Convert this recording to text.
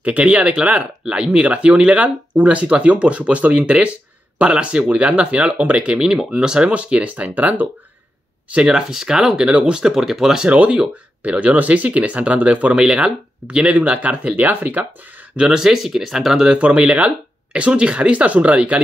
Que quería declarar la inmigración ilegal una situación, por supuesto, de interés para la seguridad nacional. Hombre, qué mínimo, no sabemos quién está entrando. Señora fiscal, aunque no le guste porque pueda ser odio, pero yo no sé si quien está entrando de forma ilegal viene de una cárcel de África. Yo no sé si quien está entrando de forma ilegal es un yihadista, es un radical.